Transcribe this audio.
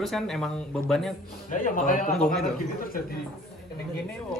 Terus kan emang bebannya ke punggung itu. Gini terus jadi ini.